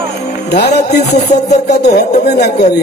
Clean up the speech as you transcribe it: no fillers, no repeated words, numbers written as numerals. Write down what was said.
धारा 370 का तो हटबे ना करी।